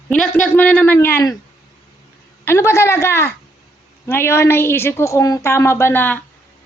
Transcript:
Nginatngat mo na naman yan. Ano ba talaga? Ngayon, naiisip ko kung tama ba na.